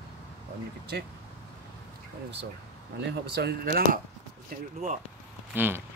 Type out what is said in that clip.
Hok ni kecik. Hok ni besar. Maknanya hok besar ni duduk dalam tak? Kecik duduk luar.